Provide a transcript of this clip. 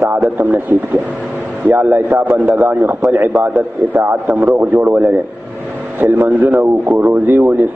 سعادت هم نصیب کړي. یا الله، تا بندګان یو، خپل عبادت اطاعت هم روغ جوړ ولري چې لمنځونه وکړو، روزي ونیسو.